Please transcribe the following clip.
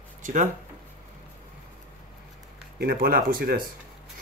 Κοίτα. Είναι πολλά, πούς είδες.